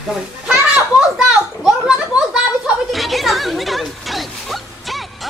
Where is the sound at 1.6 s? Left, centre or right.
Centre.